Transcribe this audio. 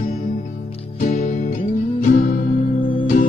(no speech)